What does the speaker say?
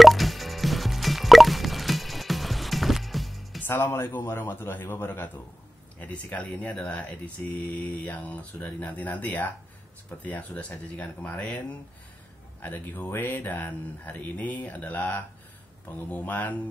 Assalamualaikum warahmatullahi wabarakatuh. Edisi kali ini adalah edisi yang sudah dinanti-nanti ya. Seperti yang sudah saya janjikan kemarin, ada giveaway dan hari ini adalah pengumuman.